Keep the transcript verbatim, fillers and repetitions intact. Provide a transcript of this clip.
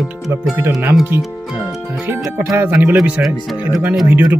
বা প্ৰকৃত নাম কি, সেইবিলাক কথা জানিবলৈ বিচাৰে। সেইটো কাৰণে ভিডিঅ'টো।